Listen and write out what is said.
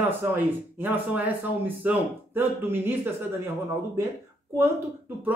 Relação a isso, em relação a essa omissão, tanto do ministro da Cidadania, Ronaldo Bento, quanto do